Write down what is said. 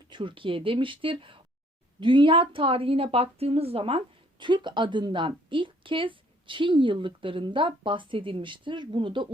Türkiye demiştir. Dünya tarihine baktığımız zaman Türk adından ilk kez Çin yıllıklarında bahsedilmiştir. Bunu da